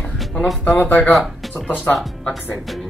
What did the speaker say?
この二股がちょっとしたアクセントに。